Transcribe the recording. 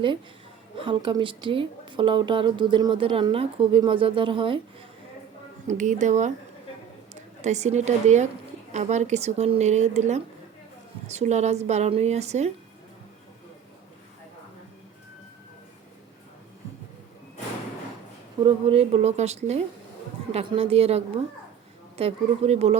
হালকা মিষ্টি পোলাওটা আরও দুধের মধ্যে রান্না খুবই মজাদার হয়, ঘি দেওয়া। তাই চিনিটা দিয়ে আবার কিছুক্ষণ নেড়ে দিলাম। চুলার আঁচ বাড়ানোই আছে। পুরোপুরি ব্লক আসলে ঢাকনা দিয়ে রাখবো। তাই পুরোপুরি ব্লক।